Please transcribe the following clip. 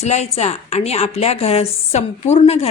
उचलायचा आणि आपल्या संपूर्ण.